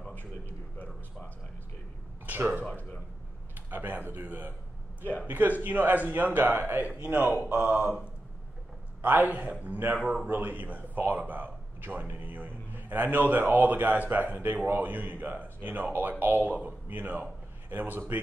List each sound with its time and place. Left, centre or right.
2.2 s speech: right
2.6 s speech: left
3.7 s speech: right
5.0 s speech: left
5.6 s speech: right
9.0 s speech: right